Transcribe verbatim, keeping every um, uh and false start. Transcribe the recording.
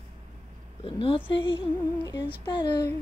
But nothing is better.